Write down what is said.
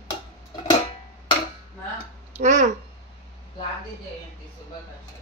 గాంధీ జయంతి శుభాకాంక్షలు.